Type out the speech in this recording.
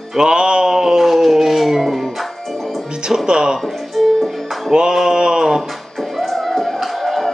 와우, 미쳤다. 와.